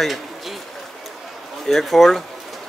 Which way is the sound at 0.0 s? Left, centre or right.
Centre.